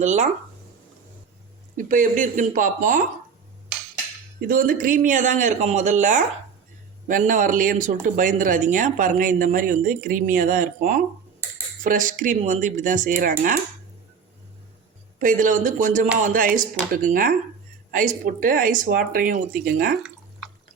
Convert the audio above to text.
இதெல்லாம் இப்போ எப்படி இருக்குன்னு பார்ப்போம். இது வந்து க்ரீமியாக தாங்க இருக்கும். முதல்ல வெண்ணெய் வரலையேன்னு சொல்லிட்டு பயந்துடாதீங்க. பாருங்கள், இந்த மாதிரி வந்து க்ரீமியாக தான் இருக்கும். ஃப்ரெஷ் க்ரீம் வந்து இப்படி தான் செய்கிறாங்க. இப்போ இதில் வந்து கொஞ்சமாக வந்து ஐஸ் போட்டுக்குங்க. ஐஸ் போட்டு ஐஸ் வாட்டரையும் ஊற்றிக்கோங்க.